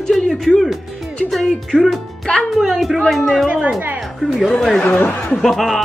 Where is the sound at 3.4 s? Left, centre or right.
Right.